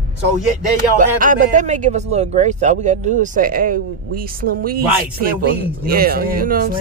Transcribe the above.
So yeah, there y'all have it, But they may give us a little grace. All we gotta do is say, hey, we Slim Weez right, Slim people. Weez, you know what I'm saying? You know what I'm